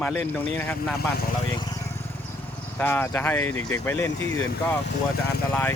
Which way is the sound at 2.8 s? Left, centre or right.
Centre.